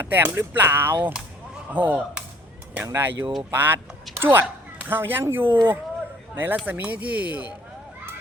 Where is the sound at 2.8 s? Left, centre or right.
Right.